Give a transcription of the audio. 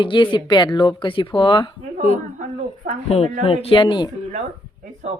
28 ลบก็สิพอ นี่พอมันลูกฟัง หูกเคียนี่ แล้วไปสอบ